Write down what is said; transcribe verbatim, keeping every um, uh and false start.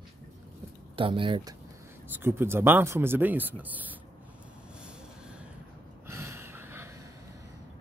Tá merda. Desculpa o desabafo, mas é bem isso mesmo.